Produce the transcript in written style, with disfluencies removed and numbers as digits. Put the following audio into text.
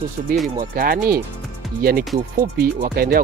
Tusubiri mwakani. Yani kiufupi wakaendelea.